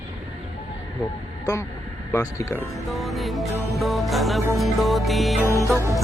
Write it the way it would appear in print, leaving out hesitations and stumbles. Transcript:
മൊത്തം പ്ലാസ്റ്റിക്കാണ്. നെഞ്ചുണ്ടോ കനവുണ്ടോ തീയുണ്ടോ?